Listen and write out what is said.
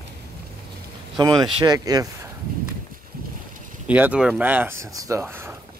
So I'm gonna check if you have to wear masks and stuff.